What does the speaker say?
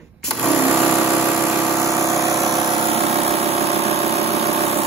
(no speech)